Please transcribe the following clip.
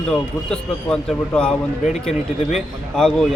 ಒಂದು ಗುರುತಿಸಬೇಕು ಅಂತ ಹೇಳ್ಬಿಟ್ಟು ಆ ಒಂದು ಬೇಡಿಕೆ ಇಟ್ಟಿದ್ದೀವಿ. ಹಾಗೂ.